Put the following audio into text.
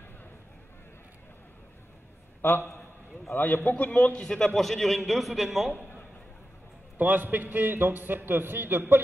Ah, alors il y a beaucoup de monde qui s'est approché du ring 2 soudainement pour inspecter donc cette fille de Paul.